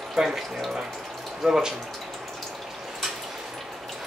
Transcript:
Pęknie, ale zobaczymy.